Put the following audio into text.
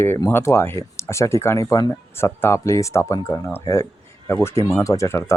महत्त्व आहे, अशा ठिकाणी पण सत्ता आपली स्थापन करणं ह्या गोष्टी महत्त्वाच्या ठरतात.